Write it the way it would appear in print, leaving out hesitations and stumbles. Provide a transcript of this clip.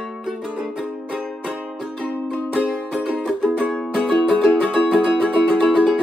(no speech)